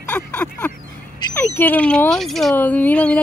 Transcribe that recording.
Ay, qué hermosos. Mira, mira.